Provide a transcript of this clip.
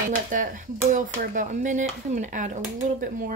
Let that boil for about a minute. I'm gonna add a little bit more.